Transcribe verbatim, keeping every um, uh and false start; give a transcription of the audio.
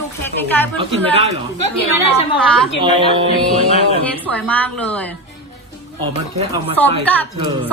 ดูเค้กใกล้ๆเพื่อน เอากินไม่ได้เหรอ ก็กินไม่ได้ฉันบอกว่ากินไม่ได้ สวยมากเลย เค้กสวยมากเลย อ๋อมันแค่เอามา สมกับ ใส่เฉย